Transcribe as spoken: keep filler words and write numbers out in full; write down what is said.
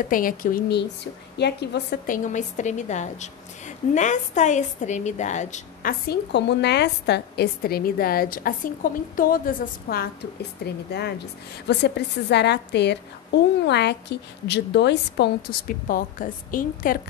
Tem aqui o início e aqui você tem uma extremidade. Nesta extremidade, assim como nesta extremidade, assim como em todas as quatro extremidades, você precisará ter um leque de dois pontos pipocas intercalados.